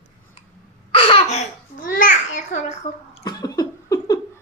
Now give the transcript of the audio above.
না, এখন রাখো।